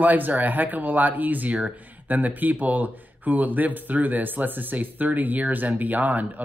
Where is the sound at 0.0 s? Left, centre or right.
Right.